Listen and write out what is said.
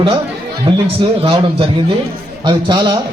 కూడా బిల్డింగ్స్ రావడం జరిగింది. అది చాలా.